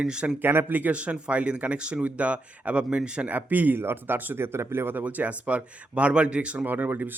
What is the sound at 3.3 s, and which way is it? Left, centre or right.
Speech, right.